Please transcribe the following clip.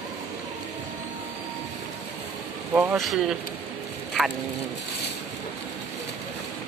我是看。